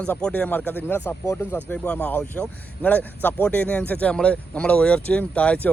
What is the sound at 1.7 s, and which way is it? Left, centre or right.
A man's voice, left.